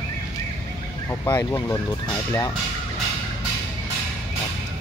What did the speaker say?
เพราะป้ายร่วงหล่นหลุดหายไปแล้ว ครับ